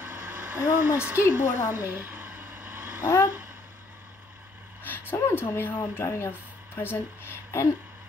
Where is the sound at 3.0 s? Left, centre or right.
Left.